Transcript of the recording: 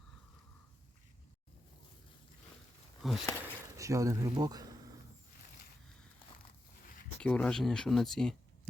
Ось ще один грибок. Таке враження, що на ці.